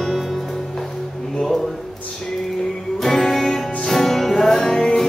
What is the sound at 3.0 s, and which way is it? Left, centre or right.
Music, centre.